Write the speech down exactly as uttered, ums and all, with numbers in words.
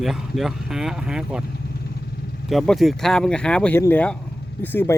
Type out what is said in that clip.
เดี๋ยวเดี๋ยวหาหาก่อน จอดบ่ถือท่ามันก็หาบ่เห็นแล้วซื้อใบ